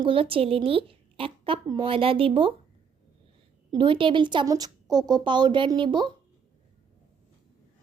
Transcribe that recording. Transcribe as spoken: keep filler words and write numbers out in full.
গুলো চেলে নিই। এক কাপ ময়দা দিব, দুই টেবিল চামচ কোকো পাউডার নিব।